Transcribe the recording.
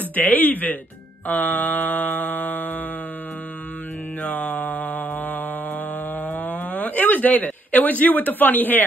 David. No. It was David. It was you with the funny hair.